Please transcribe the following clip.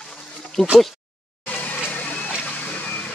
Push.